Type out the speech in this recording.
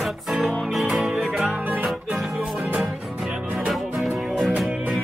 Nazioni, le grandi decisioni chiedono opinioni.